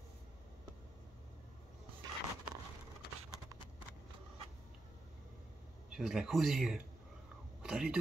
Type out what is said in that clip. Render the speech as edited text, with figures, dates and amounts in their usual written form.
She was like, who's here? What are you doing?